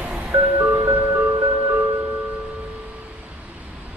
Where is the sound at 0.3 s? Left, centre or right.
Right.